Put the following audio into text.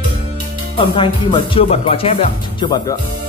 Âm thanh khi mà chưa bật loa chép đấy ạ, chưa bật được.